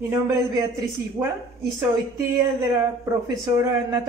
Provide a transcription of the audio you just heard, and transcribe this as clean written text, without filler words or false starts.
Mi nombre es Beatriz Iguá y soy tía de la profesora Nata.